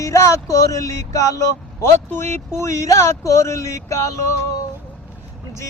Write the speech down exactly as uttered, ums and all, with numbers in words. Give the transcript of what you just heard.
পুইরা করলি কালো, ও তুই পুইরা করলি কালো।